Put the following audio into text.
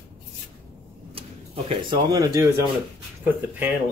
Okay, so all I'm going to do is I'm going to put the panel